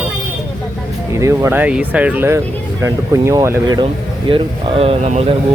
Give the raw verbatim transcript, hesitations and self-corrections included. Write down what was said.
ഇത് ഇവിടെ ഈ സൈഡിൽ രണ്ട് കുഞ്ഞു ഓല വീടും ഈ ഒരു നമ്മളുടെ.